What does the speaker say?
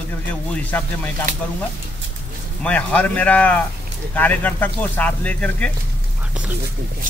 करके वो हिसाब से मैं काम करूंगा। मैं हर मेरा कार्यकर्ता को साथ लेकर के।